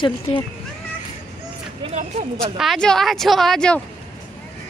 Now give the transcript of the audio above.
चलते हैं। आ जाओ आ जाओ आ जाओ।